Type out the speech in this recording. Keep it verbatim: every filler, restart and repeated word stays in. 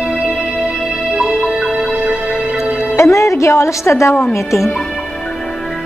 Energiya olishda davom eting.